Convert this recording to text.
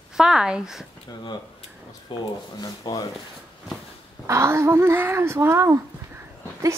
5? Yeah, look. That's 4 and then 5. Oh, there's one there as well. This